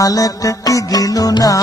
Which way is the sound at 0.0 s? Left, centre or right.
Left.